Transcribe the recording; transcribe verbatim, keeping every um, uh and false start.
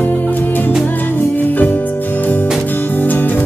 Blade.